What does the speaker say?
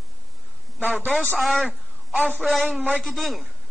Now, those are offline marketing.